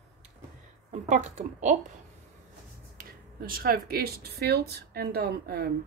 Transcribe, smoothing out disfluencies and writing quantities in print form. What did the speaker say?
Dan pak ik hem op. Dan schuif ik eerst het vilt en dan.